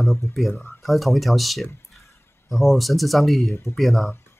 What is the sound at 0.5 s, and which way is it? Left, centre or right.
Speech, left.